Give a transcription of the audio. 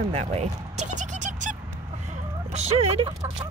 That way. Chicky, chicky, chick, chick. They should.